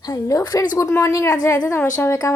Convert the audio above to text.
Hello friends, good morning, Radhe Radhe. তোমরা সবাই কেমন?